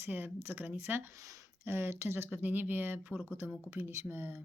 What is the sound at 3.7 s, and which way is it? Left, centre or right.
Speech, right.